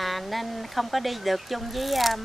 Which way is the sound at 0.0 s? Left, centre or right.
Centre.